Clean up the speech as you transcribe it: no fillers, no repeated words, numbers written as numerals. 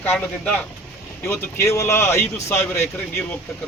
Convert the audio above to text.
ಕಾರಣದಿಂದ ಇವತ್ತು ಕೇವಲ 5,000 ಎಕರೆ ನೀರು ಹೋಗ್ತಕ್ಕಂಥ.